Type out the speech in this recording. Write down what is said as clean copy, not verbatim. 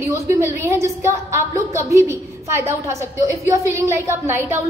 Videos भी मिल रही हैं जिसका आप लोग कभी भी फायदा उठा सकते हो। If you are feeling like आप नाइट आउल।